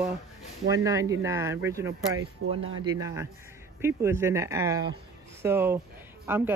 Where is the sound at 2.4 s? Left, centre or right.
Right.